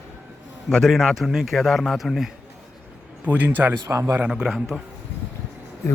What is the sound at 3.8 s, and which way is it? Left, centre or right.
Speech, right.